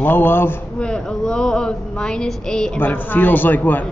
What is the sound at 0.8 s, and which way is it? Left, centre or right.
A woman's voice, centre.